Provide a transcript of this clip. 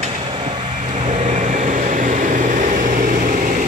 (no speech)